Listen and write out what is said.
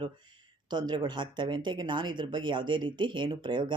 ತೊಂದರೆಗಳು ಆಗ್ತವೆ ಅಂತ. ಈಗ ನಾನು ಇದ್ರ ಬಗ್ಗೆ ಯಾವುದೇ ರೀತಿ ಏನು ಪ್ರಯೋಗ.